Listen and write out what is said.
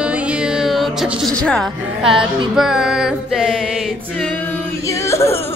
You. Cha cha cha cha. Happy birthday to you.